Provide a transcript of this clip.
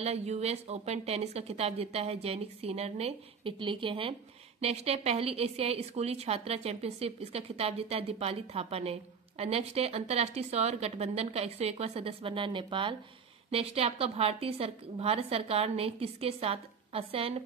US open tennis का खिताब जीता है जेनिक सिनर ने, इटली के हैं। नेक्स्ट है पहली एशियाई स्कूली छात्रा चैंपियनशिप, इसका खिताब जीता है दीपाली थापा ने। नेक्स्ट है अंतर्राष्ट्रीय सौर गठबंधन का 101वां सदस्य बना नेपाल। नेक्स्ट है आपका भारत सरकार ने किसके साथ असैन्य